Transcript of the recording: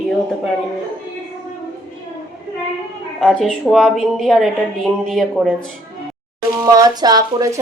ইয়ে হতে পারিনি। আজকে সোয়াবিন দিয়ে আর এটা ডিম দিয়ে করেছি। মা চা করেছে।